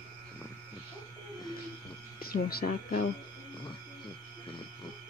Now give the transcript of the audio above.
Smusakaw.